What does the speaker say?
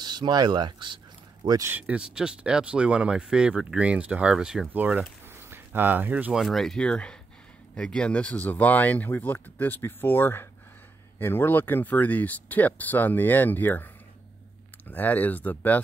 Smilex, which is just absolutely one of my favorite greens to harvest here in Florida. Here's one right here. Again, this is a vine. We've looked at this before, and we're looking for these tips on the end here. That is the best.